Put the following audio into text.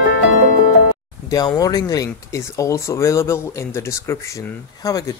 Downloading link is also available in the description. Have a good